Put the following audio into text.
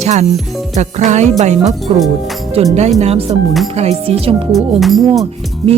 ชัน ตะไคร้ใบมะกรูด จนได้น้ำสมุนไพรสีชมพูอมม่วงมี